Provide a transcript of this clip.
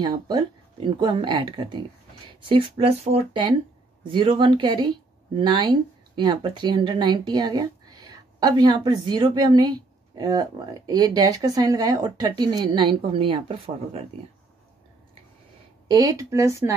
यहाँ पर इनको हम ऐड कर देंगे। 6 + 4 10, 0 1 कैरी 9, यहाँ पर 390 आ गया। अब यहाँ पर 0 पे हमने ये डैश का साइन लगाया और 39 को हमने यहाँ पर फॉरवर्ड कर दिया। 8 + 9।